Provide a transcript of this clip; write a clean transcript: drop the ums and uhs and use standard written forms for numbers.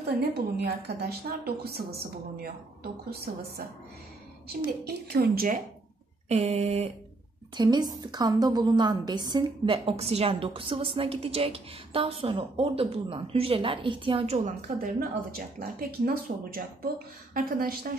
Ne bulunuyor arkadaşlar? Doku sıvısı bulunuyor. Doku sıvısı. Şimdi ilk önce temiz kanda bulunan besin ve oksijen doku sıvısına gidecek. Daha sonra orada bulunan hücreler ihtiyacı olan kadarını alacaklar. Peki nasıl olacak bu? Arkadaşlar,